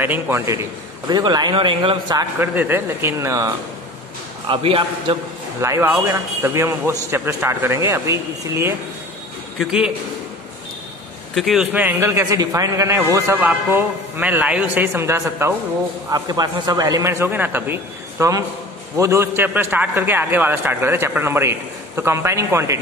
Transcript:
Varying quantity. अभी देखो line और एंगल हम स्टार्ट कर देते हैं, लेकिन अभी आप जब लाइव आओगे ना तभी हम वो चैप्टर स्टार्ट करेंगे अभी, इसलिए क्योंकि उसमें एंगल कैसे डिफाइन करना है वो सब आपको मैं लाइव से ही समझा सकता हूँ। वो आपके पास में सब एलिमेंट्स हो गए ना तभी तो हम वो दो चैप्टर स्टार्ट करके आगे वाला स्टार्ट करते हैं, चैप्टर नंबर 8। तो कंपेयरिंग क्वांटिटी।